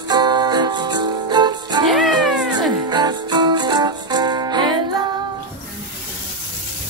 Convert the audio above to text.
Yeah! Hello.